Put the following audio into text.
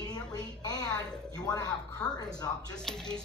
Immediately, and you want to have curtains up just in case.